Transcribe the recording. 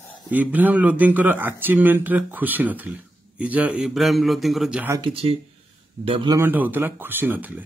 ଇବ୍ରାହିମ ଲୋଦିଙ୍କର ଆଚିଭମେଣ୍ଟରେ ଖୁସି ନଥିଲେ। ଇବ୍ରାହିମ ଲୋଦିଙ୍କର ଯାହା କିଛି ଡେଭଲପମେଣ୍ଟ ହଉଥିଲା, ଖୁସି ନଥିଲେ।